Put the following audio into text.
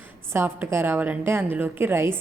సాఫ్ట్గా రావాలంటే అందులోకి రైస్.